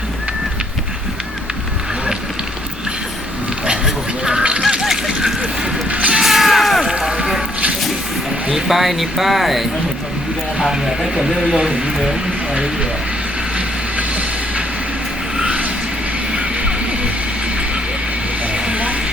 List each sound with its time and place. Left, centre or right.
4.2 s honk: centre
5.9 s music: right
6.2 s music: centre
8.5 s speech: centre; by 11.8 s right
13.9 s music: right
16.3 s music: right
18.5 s vehicle: right